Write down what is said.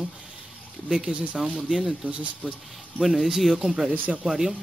De que se estaba mordiendo. Entonces, pues bueno, he decidido comprar este acuario.